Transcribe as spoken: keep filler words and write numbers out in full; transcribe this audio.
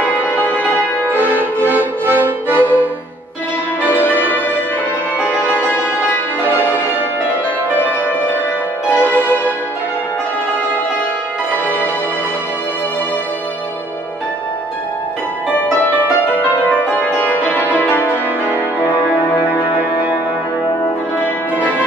(no speech)